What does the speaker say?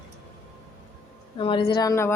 আমার এই যে রান্না।